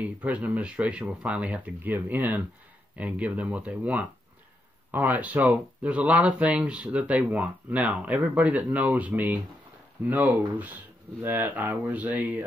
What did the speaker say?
Present administration will finally have to give in and give them what they want. All right, so there's a lot of things that they want. Now, everybody that knows me knows that I was a